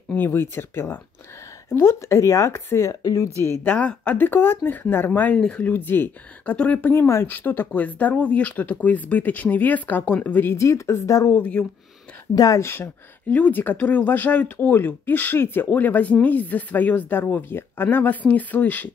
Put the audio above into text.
Не вытерпела. Вот реакция людей, да, адекватных, нормальных людей, которые понимают, что такое здоровье, что такое избыточный вес, как он вредит здоровью. Дальше. Люди, которые уважают Олю, пишите: Оля, возьмись за свое здоровье. Она вас не слышит.